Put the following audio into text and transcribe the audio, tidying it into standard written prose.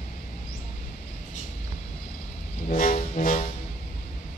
(no speech)